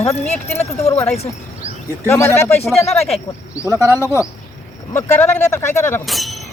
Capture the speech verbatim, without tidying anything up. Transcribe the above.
घरात मी एकटीनं कुठं वाढायचं? का मला काय एकटीनं म्हणजे आता तुला- पैसे देणार आहे काय कोण? तुला करायला नको. मग करायला लागले, आता काय करायला लागलं?